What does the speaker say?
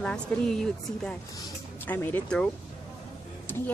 Last video, you would see that I made it through.